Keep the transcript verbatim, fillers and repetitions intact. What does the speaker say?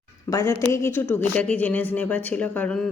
বাজার থেকে কিছু টুকিটাকি জিনিস নেবার ছিল, কারণ।